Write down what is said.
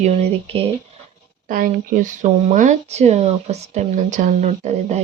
ಇದಕ್ಕೆ thank you so much. First time ನನ್ನ channel ನೋಡ್ತಾರೆ.